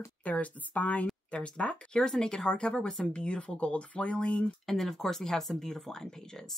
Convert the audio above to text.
There's the spine. There's the back. Here's a naked hardcover with some beautiful gold foiling. And then of course we have some beautiful end pages.